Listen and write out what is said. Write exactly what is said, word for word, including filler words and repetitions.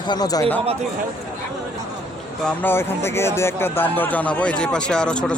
দেখানো যায় না। তো আমরা ওইখান থেকে দু একটা দাম দর জানাবো। এই যে পাশে আরো ছোট।